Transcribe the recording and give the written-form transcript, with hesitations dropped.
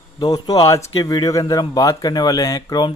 दोस्तों आज के वीडियो के अंदर हम बात करने वाले हैं क्रोम।